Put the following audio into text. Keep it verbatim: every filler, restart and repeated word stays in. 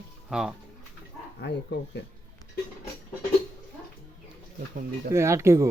হ্যাঁ। আগে কোকে ফোন দিতা। আটকে গো।